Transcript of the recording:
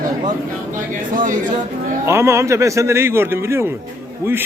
Var. Sadece Ama amca ben senden neyi gördüm biliyor musun? Bu iş.